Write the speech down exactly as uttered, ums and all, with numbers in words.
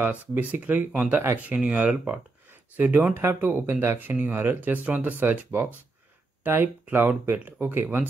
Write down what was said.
Task basically on the action U R L part. So you don't have to open the action U R L, just on the search box type cloud build. Okay, once